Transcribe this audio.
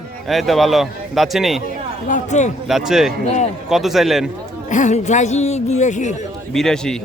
এই তো ভালো। যাচ্ছে নি? যাচ্ছে। যাচ্ছে। কত চাইলেন? চাইছি 82। 82।